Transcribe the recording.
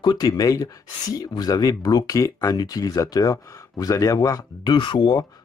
Côté mail, si vous avez bloqué un utilisateur, vous allez avoir deux choix.